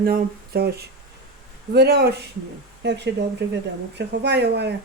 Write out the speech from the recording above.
Coś wyrośnie. Jak się dobrze wiadomo, przechowają, ale